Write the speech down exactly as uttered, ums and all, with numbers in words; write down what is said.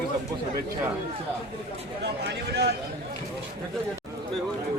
सबको शुभेच्छा.